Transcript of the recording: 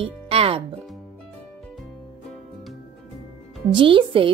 Ab. G से।